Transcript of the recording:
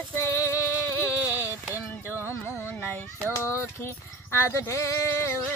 প্রেম যমুনায় সখী আজ ঢেউ।